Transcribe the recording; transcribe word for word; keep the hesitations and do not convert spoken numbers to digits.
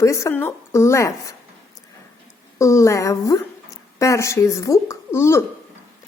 Написано лев. Лев. Перший звук Л.